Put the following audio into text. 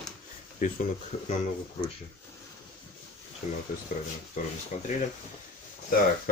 Рисунок намного круче, чем на той стороне, на которую мы смотрели. Так.